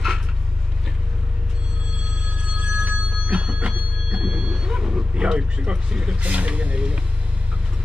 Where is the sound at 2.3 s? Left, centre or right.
Right.